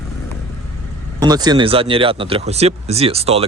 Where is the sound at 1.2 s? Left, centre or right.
Centre.